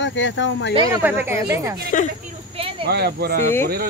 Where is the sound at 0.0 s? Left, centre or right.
Left.